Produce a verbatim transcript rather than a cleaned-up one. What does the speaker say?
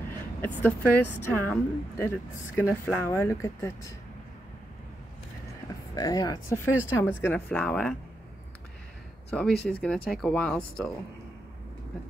It's the first time that it's gonna flower. Look at that. Yeah, it's the first time it's gonna flower. So obviously it's gonna take a while still. But